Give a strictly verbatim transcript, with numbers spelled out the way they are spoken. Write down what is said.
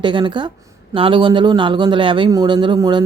కనుక నాలుగు వందలు, నాలుగు వందల యాభై, మూడు వందలు, మూడు వందల.